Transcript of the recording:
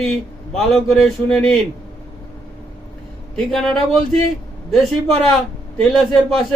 ভালো করে শুনে নিন। ঠিকানাটা বলছি, দেশিপাড়া টেলাসের পাশে।